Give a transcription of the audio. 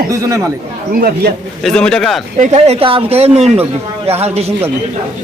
দুজনে মালিক। এই জমিটা কার? এটা এটা নুন নবী হাল দিছেন।